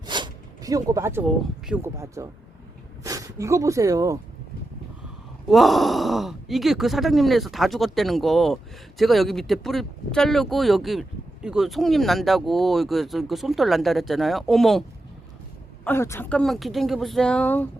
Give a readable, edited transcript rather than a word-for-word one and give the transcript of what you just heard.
비 온 거 맞아. 비 온 거 맞아. 이거 보세요. 와, 이게 그 사장님네에서 다 죽었다는 거. 제가 여기 밑에 뿌리 자르고 여기 이거 송잎 난다고 이거 솜털 난다 그랬잖아요. 어머. 아유, 잠깐만 기다려 보세요.